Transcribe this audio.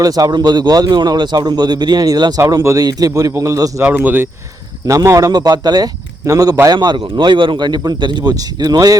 சாப்பிடும்போது, கோதுமை உணவுகளை சாப்பிடும்போது, பிரியாணி இதெல்லாம் சாப்பிடும்போது, இட்லி பூரி பொங்கல் தோசை சாப்பிடும்போது நம்ம உடம்பை பார்த்தாலே நமக்கு பயமாக இருக்கும். நோய் வரும் கண்டிப்பான்னு தெரிஞ்சு போச்சு. இது நோயை.